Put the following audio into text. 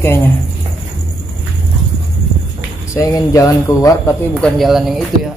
Kayaknya saya ingin jalan keluar, tapi bukan jalan yang itu ya.